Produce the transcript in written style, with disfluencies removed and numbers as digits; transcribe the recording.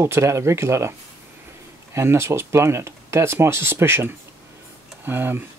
Shorted out the regulator, and that's what's blown it. That's my suspicion.